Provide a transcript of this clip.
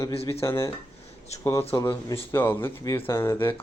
Biz bir tane çikolatalı müsli aldık. Bir tane de